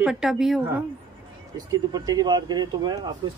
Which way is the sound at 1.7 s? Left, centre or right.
Centre.